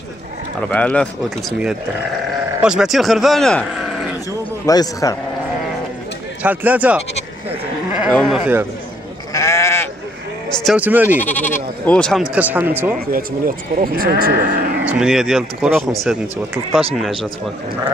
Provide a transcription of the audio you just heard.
4300 درهم. واش بعتي الخرفانه؟ الله يسخر. شحال؟ ثلاثة؟ ايوا ما فيها باس. 86. وشحال مذكر شحال من توا؟ فيها 8 تكرة و5 نتوات. 8 ديال الذكورة و5 نتوات، 13 نعجة تبارك الله.